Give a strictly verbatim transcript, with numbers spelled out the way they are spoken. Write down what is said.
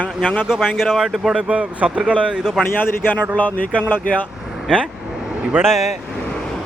ഞങ്ങൾക്ക് ഭയങ്കരമായിട്ട് ഇപ്പോൾ ഇപ്പോൾ ശത്രുക്കൾ ഇത് പണിയാതിരിക്കാനായിട്ടുള്ള നീക്കങ്ങളൊക്കെയാണ്. ഏ ഇവിടെ.